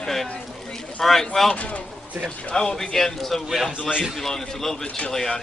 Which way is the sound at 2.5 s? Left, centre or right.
Centre.